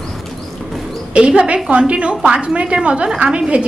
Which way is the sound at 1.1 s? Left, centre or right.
Right.